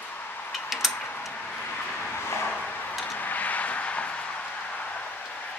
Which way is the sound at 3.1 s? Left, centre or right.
Left.